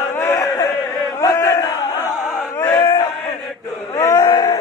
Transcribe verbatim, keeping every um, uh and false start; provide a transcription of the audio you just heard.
वतना ते सैन टुर।